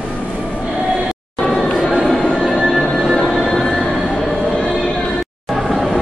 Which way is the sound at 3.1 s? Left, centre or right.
Centre.